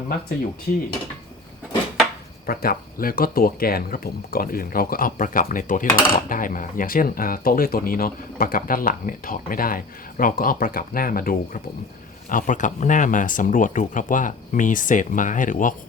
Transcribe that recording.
มักจะอยู่ที่ ประกับแล้วก็ตัวแกนครับผมก่อนอื่นเราก็เอาประกับในตัวที่เราถอดได้มา อย่างเช่นโต๊ะเลื่อยตัวนี้เนาะประกับด้านหลังเนี่ยถอดไม่ได้ เราก็เอาประกับหน้ามาดูครับผม เอาประกับหน้ามาสำรวจดูครับว่ามีเศษไม้หรือว่า